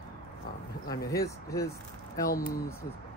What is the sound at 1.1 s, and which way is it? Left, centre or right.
Speech, centre.